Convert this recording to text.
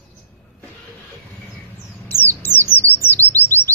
(no speech)